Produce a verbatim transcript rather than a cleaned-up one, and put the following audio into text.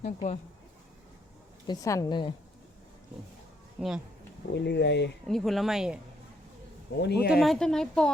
น่ากลัว เป็นสั่นเลย เนี่ย โอ้ยเลื่อย อันนี้ผลไม้ โอ้นี่ไง โอ้ต้นไม้ต้นไม้ปลอม